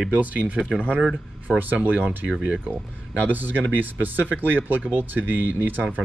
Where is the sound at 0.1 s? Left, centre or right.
Right.